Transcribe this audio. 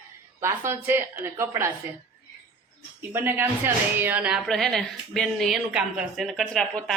વાસણ છે અને કપડાં છે, એ બંને કામ છે. અને આપણે હે ને બેનને એનું કામ કરશે, એને કચરા પોતા.